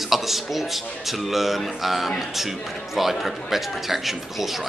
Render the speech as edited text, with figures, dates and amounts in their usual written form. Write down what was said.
Other sports to learn to provide better protection for the horse rider.